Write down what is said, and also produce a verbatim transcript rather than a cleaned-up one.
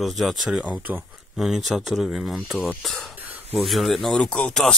Rozdělat celý auto. No nic, já to jdu vymontovat. Bohužel jednou rukou to.